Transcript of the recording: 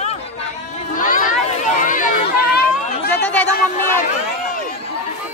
मुझे तो दे दो मम्मी एक।